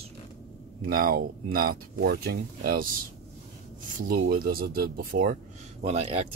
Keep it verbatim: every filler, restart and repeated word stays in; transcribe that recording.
Now not working as fluid as it did before. When I activated.